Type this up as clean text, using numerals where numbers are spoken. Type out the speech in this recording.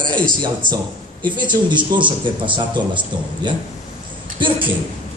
Si alzò e fece un discorso che è passato alla storia, perché?